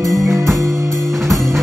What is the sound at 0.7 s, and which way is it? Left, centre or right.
Music, right.